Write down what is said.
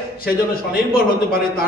সে যেন স্বনির্ভর হতে পারে তার।